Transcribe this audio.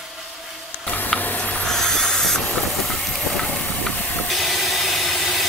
(no speech)